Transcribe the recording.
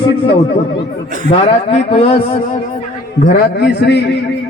नव्हतं. दारातली तुळस, घरातली स्त्री.